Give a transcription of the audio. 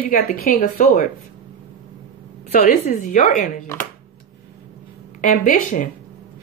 You got the King of Swords. So this is your energy. Ambition.